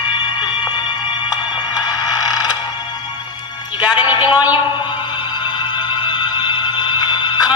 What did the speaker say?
You got anything on you? Come